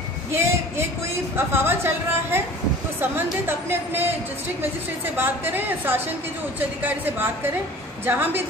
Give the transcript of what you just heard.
ये कोई अफवाह चल रहा है तो संबंधित अपने अपने डिस्ट्रिक्ट मजिस्ट्रेट से बात करें, शासन के जो उच्च अधिकारी से बात करें। जहां भी।